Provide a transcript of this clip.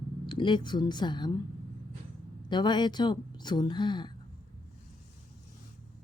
เลข 03 แต่ว่าแอดชอบ 05